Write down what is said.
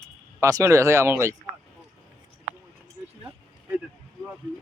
5 minute হয়ে গেছে আমন ভাই। এই দেখেন পুরো।